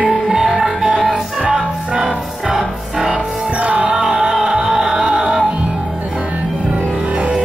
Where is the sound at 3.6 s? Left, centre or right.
Right.